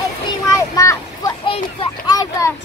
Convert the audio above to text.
It's been like that for forever.